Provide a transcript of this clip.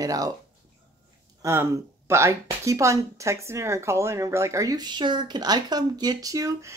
It out. But I keep on texting her and calling her and we're like, are you sure? Can I come get you?